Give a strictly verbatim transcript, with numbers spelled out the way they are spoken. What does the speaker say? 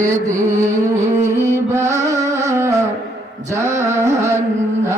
দিবা জাহান্নাম।